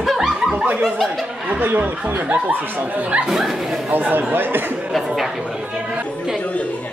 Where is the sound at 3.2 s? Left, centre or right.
Centre.